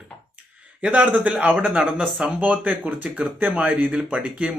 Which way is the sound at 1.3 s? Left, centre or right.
Right.